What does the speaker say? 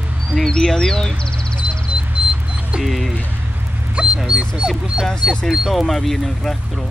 En el día de hoy, de esas circunstancias, él toma bien el rastro.